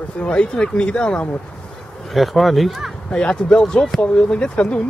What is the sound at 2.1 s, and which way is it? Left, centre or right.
Speech, centre.